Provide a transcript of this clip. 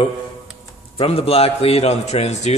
From the black lead on the transducer.